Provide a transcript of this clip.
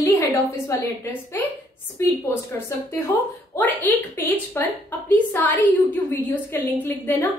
Head office वाले address पे speed post कर सकते हो और एक पेज पर अपनी सारी यूट्यूब वीडियोस के लिंक लिख देना।